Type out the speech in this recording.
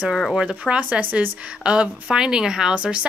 Or the processes of finding a house or